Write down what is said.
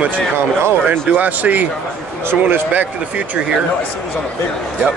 Much in common. Oh, and do I see someone that's Back to the Future here? No, I see these on the bigger ones. Yep.